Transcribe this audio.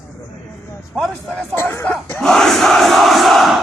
Barışta ve savaşta. Barışta ve savaşta.